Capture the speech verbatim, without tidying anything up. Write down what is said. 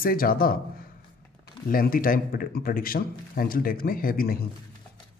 ज़्यादा lengthy time prediction angel DAX में है भी नहीं।